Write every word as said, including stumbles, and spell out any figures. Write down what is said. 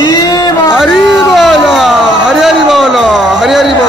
Hari Bol, Hari Hari Bol, Hari Hari Bol.